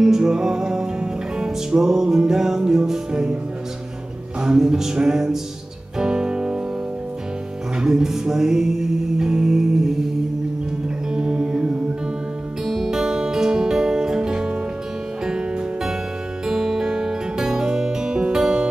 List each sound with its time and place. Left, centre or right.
0.0 s music: centre
4.4 s music: centre
7.8 s music: centre
11.1 s music: centre
12.6 s music: centre